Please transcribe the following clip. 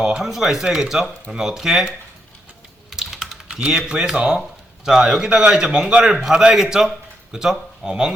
함수가 있어야겠죠? 그러면 어떻게? def에서 자, 여기다가 이제 뭔가를 받아야겠죠? 그쵸? 뭔가.